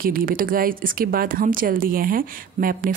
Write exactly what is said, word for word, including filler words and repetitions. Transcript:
के लिए भी। तो गाइस इसके बाद हम चल दिए हैं, मैं अपने।